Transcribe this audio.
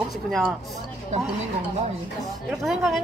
없이 그냥 그냥 보는 건가? 이렇게. 이렇게 생각했.